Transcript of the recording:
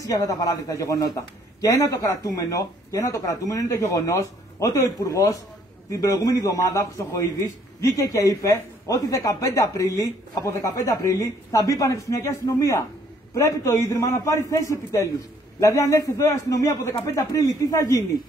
Για αυτά τα απαράδεκτα γεγονότα. Και ένα το κρατούμενο είναι το γεγονός ότι ο Υπουργός την προηγούμενη εβδομάδα, ο Χρυσοχοΐδης, βγήκε και είπε ότι από 15 Απρίλη θα μπει η πανεπιστημιακή αστυνομία. Πρέπει το Ίδρυμα να πάρει θέση επιτέλους. Δηλαδή, αν έρθει εδώ η αστυνομία από 15 Απρίλη, τι θα γίνει;